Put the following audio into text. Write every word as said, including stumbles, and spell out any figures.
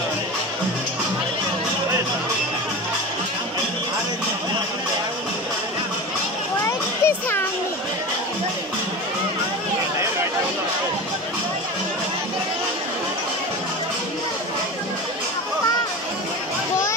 சாமி.